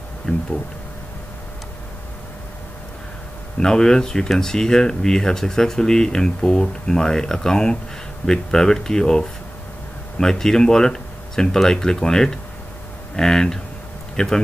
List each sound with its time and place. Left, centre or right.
0.3 s speech: left
3.5 s speech: centre